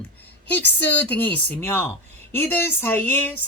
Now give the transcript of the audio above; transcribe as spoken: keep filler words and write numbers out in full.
힉스 등이 있으며 이들 사이에.